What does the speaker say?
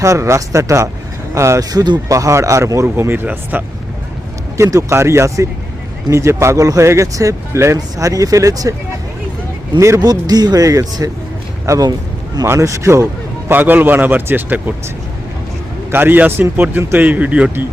রাস্তাটা শুধু পাহাড় আর মরুভূমির রাস্তা। কিন্তু কারি ইয়াসিন নিজে পাগল হয়ে গেছে, ব্যালেন্স হারিয়ে ফেলেছে, নির্বুদ্ধি হয়ে গেছে এবং মানুষকেও পাগল বানাবার চেষ্টা করছে। কারি ইয়াসিন পর্যন্ত এই ভিডিওটি।